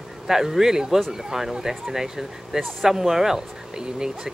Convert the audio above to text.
That really wasn't the final destination. There's somewhere else that you need to.